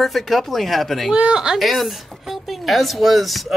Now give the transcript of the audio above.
Perfect coupling happening. Well, I'm just helping you. As was